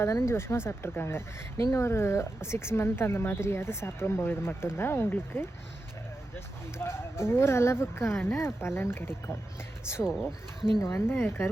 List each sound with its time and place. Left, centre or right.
0.0 s speech: left
6.7 s speech: left
10.0 s speech: centre
10.8 s speech: left